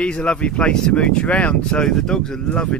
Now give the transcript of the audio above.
It is a lovely place to mooch around, so the dogs are loving